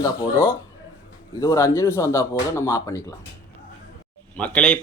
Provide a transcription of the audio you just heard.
வந்தால் போதும். இது ஒரு 5 நிமிஷம் வந்தால் போதும், நம்ம ஆஃப் பண்ணிக்கலாம். மக்களே.